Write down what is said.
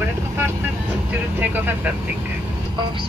Overhead compartment during takeoff and landing. Of.